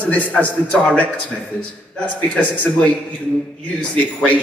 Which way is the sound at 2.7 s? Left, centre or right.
Centre.